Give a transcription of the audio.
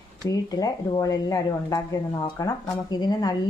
വീട്ടിൽ ഇതുപോലെ എല്ലാവരും ഉണ്ടാക്കിയൊന്ന് നോക്കണം. നമുക്കിതിന് നല്ല